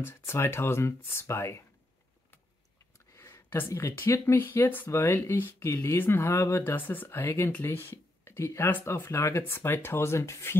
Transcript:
2002. Das irritiert mich jetzt, weil ich gelesen habe, dass es eigentlich die Erstauflage 2004